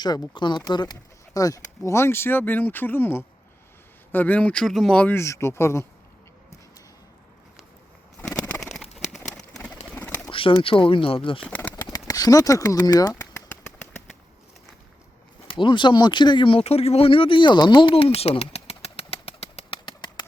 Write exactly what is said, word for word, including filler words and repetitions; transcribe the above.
Bu kanatları. Ha, bu hangisi ya? Benim uçurdum mu? Ha, benim uçurduğum mavi yüzüktü o, pardon. Kuşların çoğu oyun abiler. Şuna takıldım ya. Oğlum sen makine gibi, motor gibi oynuyordun ya lan. Ne oldu oğlum sana?